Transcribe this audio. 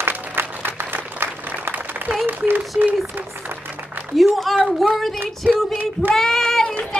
Thank you, Jesus. You are worthy to be praised.